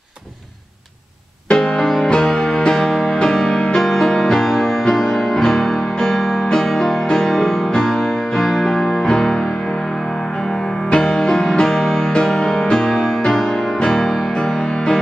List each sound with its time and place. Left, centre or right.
1.5 s music: centre
10.9 s music: centre